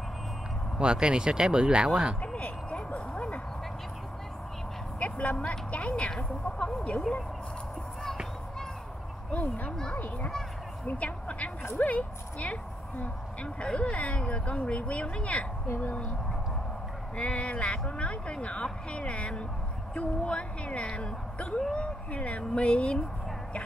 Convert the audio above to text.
Wow, cây này sao trái bự lạ quá hả? Cái này trái bự quá nè. Cái plum á, trái nào nó cũng có phấn dữ lắm. Ừ, nó mới vậy đó. Mình chăm con ăn thử đi nha. Ừ. Ăn thử rồi con review nó nha. Review. À, là con nói coi ngọt hay là chua hay là cứng hay là mềm. Trời.